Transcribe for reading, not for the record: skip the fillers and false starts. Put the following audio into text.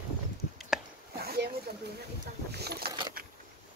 Jy moet dan doen.